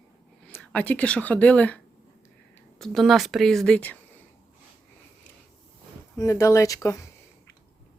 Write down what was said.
А тільки що ходили, тут до нас приїздить недалечко.